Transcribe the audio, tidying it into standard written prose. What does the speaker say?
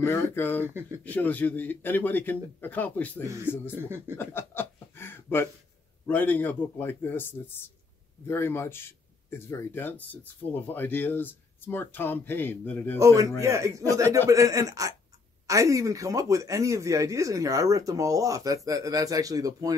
America shows you that anybody can accomplish things in this world. But writing a book like this, that's very much, it's very dense, it's full of ideas. It's more Tom Paine than it is. Oh, and yeah, well, but I didn't even come up with any of the ideas in here. I ripped them all off. That's actually the point.